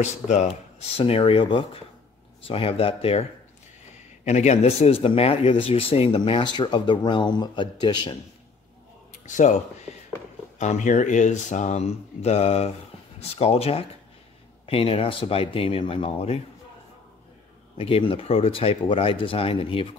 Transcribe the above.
The scenario book. So I have that there. And again, this is you're seeing the Master of the Realm edition. So here is the Skulljack, painted also by Damien Maimolidi. I gave him the prototype of what I designed, and he, of